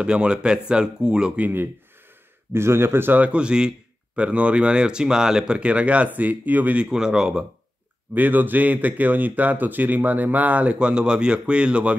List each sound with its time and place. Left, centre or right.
0.0 s speech: centre
2.5 s speech: right
3.2 s speech: right
5.6 s speech: right
6.8 s speech: centre
8.1 s speech: right